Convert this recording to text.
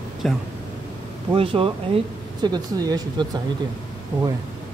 这样不会说，哎，这个字也许就窄一点，不会。